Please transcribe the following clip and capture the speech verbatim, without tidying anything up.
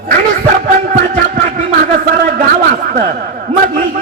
आणि सरपंचाच्या पाठीमाग सारं गाव असत. मग ही.